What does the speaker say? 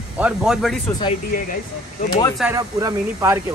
और बहुत बड़ी सोसाइटी है गाइस, तो बहुत सारा पूरा मिनी पार्क है।